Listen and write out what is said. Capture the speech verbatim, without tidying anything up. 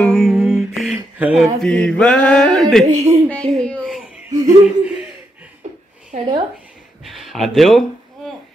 Happy birthday. Thank you. हात देऊ।